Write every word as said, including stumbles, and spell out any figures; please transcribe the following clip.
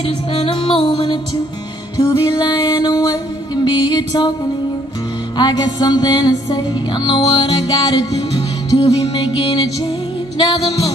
To spend a moment or two to be lying awake and be talking to you. I got something to say, I know what I gotta do to be making a change. Now the moment.